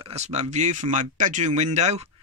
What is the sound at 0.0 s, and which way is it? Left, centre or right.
Speech, centre.